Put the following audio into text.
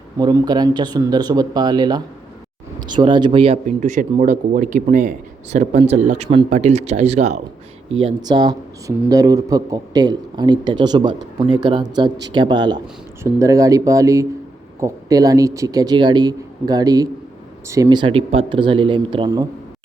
मुरुमकरांच्या सुंदरसोबत पाहिलेला. स्वराज भैया पिंटूशेट मोडक, वडकी पुणे, सरपंच लक्ष्मण पाटील चाळीसगाव यांचा सुंदर उर्फ कॉकटेल आणि त्याच्यासोबत पुणेकरांचा चिक्या पळाला. सुंदर गाडी पळाली. कॉकटेल आणि चिक्याची गाडी गाडी सेमीसाठी पात्र झालेली आहे मित्रांनो.